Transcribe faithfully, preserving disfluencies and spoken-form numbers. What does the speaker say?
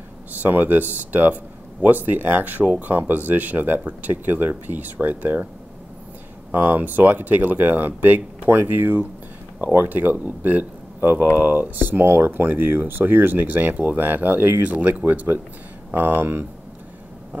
Some of this stuff, what's the actual composition of that particular piece right there? Um, so I could take a look at it on a big point of view, or I could take a bit of a smaller point of view. So here's an example of that. I, I use the liquids, but um,